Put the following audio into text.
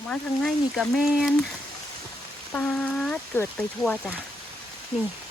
มาทางในนี่ก็แม่น ป๊าด เกิดไปทั่วจ้ะ นี่